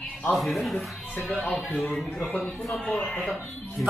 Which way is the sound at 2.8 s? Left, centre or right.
Centre.